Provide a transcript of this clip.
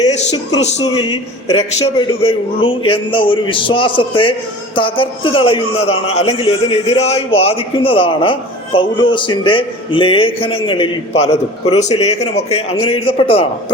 യേശുക്രിസ്തുവിൽ രക്ഷപ്പെടുകയുള്ളൂ എന്ന ഒരു വിശ്വാസത്തെ തകർത്ത് കളയുന്നതാണ്, അല്ലെങ്കിൽ ഇതിനെതിരായി വാദിക്കുന്നതാണ് പൗലോസിന്റെ ലേഖനങ്ങളിൽ പലതും. പൗലോസ് ലേഖനമൊക്കെ അങ്ങനെ എഴുതപ്പെട്ടതാണ്.